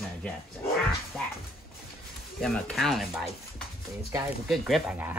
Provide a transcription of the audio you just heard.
Jeff. He's like, ah, that. Give him a counter bite. See, this guy's a good grip I got.